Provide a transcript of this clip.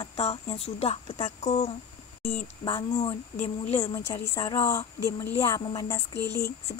Mata yang sudah bertakung. Bangun, dia mula mencari Sarah. Dia melihat memandang sekeliling.